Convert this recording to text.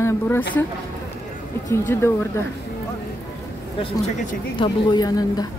Burası ikinci de orada. Tablo yanında.